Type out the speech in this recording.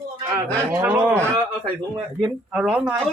ถ้าลงเอาใส่ถุงเลย ยิ้มเอาร้องหน่อย